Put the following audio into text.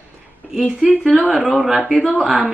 Y sí, sí lo agarró rápido.